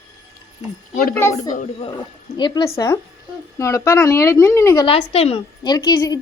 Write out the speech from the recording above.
ಓಡ್ ಬಾ, ಓಡ್ ಬಾ, ಓಡ್ ಬಾ. ಎ ಪ್ಲಸ್ಸಾ? ನೋಡಪ್ಪ, ನಾನು ಹೇಳಿದ್ನಿ ನಿನಗೆ last time LKG.